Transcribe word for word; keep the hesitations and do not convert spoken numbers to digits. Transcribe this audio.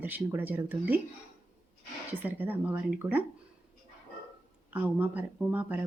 దర్శనం కూడా జరుగుతుంది. చూసారు కదా అమ్మవారిని కూడా. ఆ ఉమాపర ఉమాపర.